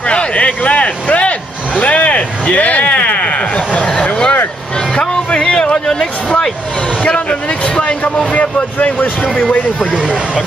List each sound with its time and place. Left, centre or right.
0.0 s a sound: left
7.2 s speech: left
8.9 s speech: left